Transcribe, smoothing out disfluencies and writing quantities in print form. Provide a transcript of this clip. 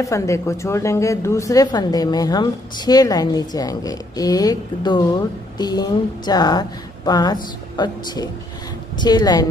फंदे को छोड़ देंगे। दूसरे फंदे में हम 6 लाइन नीचे आएंगे, 1 2 3 4 5 और 6, 6 लाइन।